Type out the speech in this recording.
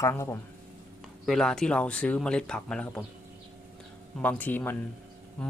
ครั้งครับผม เวลาที่เราซื้อเมล็ดผักมาแล้วครับผม บางทีมัน